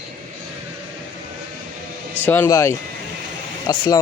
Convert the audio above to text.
সোহান ভাই, আসসালাম।